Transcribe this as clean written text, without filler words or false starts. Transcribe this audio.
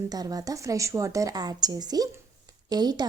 తర్వాత fresh water add చేసి 8.